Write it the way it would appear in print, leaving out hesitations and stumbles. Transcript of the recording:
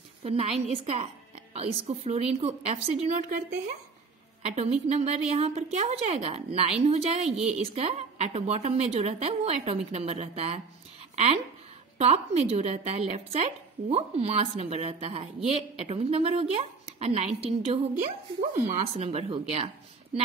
तो 9 इसको फ्लोरीन को F से डिनोट करते हैं। एटॉमिक नंबर यहाँ पर क्या हो जाएगा, 9 हो जाएगा। ये इसका बॉटम में जो रहता है वो एटॉमिक नंबर रहता है, एंड टॉप में जो रहता है लेफ्ट साइड वो मास नंबर रहता है। ये एटॉमिक नंबर हो गया और 19 जो हो गया वो मास नंबर हो गया।